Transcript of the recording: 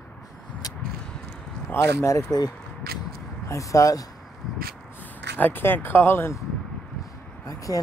Automatically, I thought, I can't call and I can't.